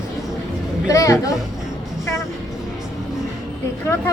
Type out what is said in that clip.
그래야죠. 네, 그렇다면.